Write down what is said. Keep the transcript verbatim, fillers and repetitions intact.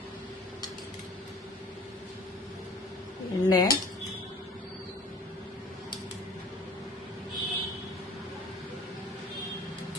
ಎಣ್ಣೆ.